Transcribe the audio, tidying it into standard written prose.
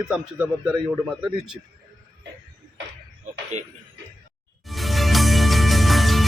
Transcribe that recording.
हीच आमची जबाबदारी आहे, एवढं मात्र निश्चित. ओके.